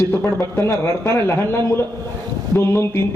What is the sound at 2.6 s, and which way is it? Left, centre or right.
Speech, left.